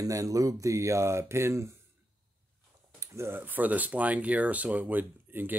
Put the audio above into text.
And then lube the pin for the spline gear so it would engage.